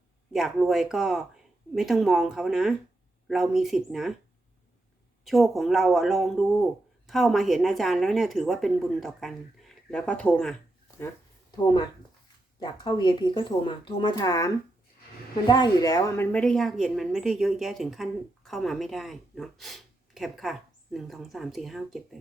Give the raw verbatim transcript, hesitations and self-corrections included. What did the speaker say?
อยากรวยก็ไม่ต้องมองเขานะ เรามีสิทธินะ โชคของเราอะลองดู เข้ามาเห็นอาจารย์แล้วเนี่ยถือว่าเป็นบุญต่อกัน แล้วก็โทรมานะโทรมา อยากเข้า วี ไอ พี ก็โทรมา โทรมาถาม มันได้อยู่แล้วอะมันไม่ได้ยากเย็น มันไม่ได้เยอะแยะถึงขั้นเข้ามาไม่ได้เนาะ แคปค่ะ หนึ่งสองสามสี่ห้าเจ็ดแปด